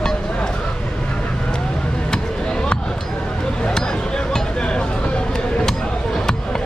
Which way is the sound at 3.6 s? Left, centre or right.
Centre.